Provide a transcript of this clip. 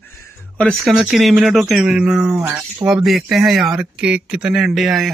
और इसके अंदर क्रीमिनेटर और क्रीमिनो है। तो अब देखते हैं यार कि कितने अंडे आए।